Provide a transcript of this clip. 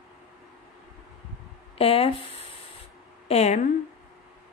F, M.